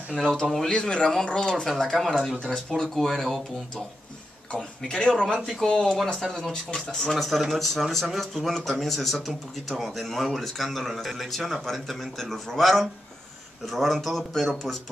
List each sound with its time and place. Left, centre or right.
0.4 s speech: centre
0.7 s speech: centre
4.5 s speech: centre